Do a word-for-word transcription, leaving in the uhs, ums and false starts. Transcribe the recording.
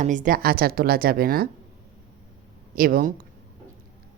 চামিচ দিয়ে আচার তোলা যাবে না এবং।